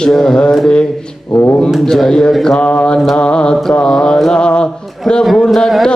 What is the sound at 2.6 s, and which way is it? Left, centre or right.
Mantra, left.